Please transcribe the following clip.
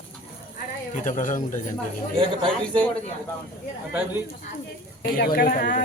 తీర్థప్రసాదం ఉంటుంది అంతే.